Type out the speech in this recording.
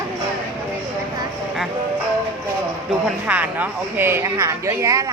อ่ะ ดูผ่านๆเนาะโอเค อาหารเยอะแยะ。